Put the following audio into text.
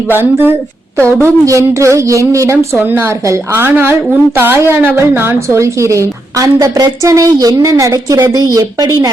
வந்து தொடும் என்று என்னிடம் சொன்னார்கள். ஆனால் உன் தாயானவள் நான் சொல்கிறேன், அந்த பிரச்சனை என்ன நடக்கிறது, எப்படி